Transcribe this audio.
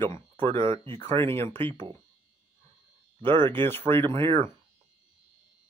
For the Ukrainian people. They're against freedom here.